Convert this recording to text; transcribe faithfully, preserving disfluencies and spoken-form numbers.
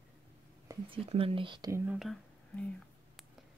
Den sieht man nicht, den, oder? Nee.